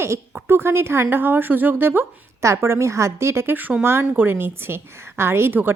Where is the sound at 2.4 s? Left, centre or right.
Right.